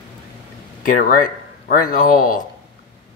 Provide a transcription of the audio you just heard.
Get it right in the hole.